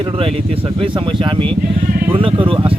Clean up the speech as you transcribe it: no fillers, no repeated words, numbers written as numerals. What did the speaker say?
रडू राहिले, ते सगळे समस्या आम्ही पूर्ण करू असं.